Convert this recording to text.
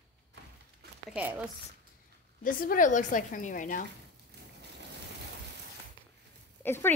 Okay, this is what it looks like for me right now. It's pretty.